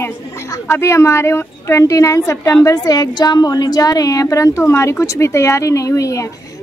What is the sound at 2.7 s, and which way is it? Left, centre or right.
A woman's voice, left.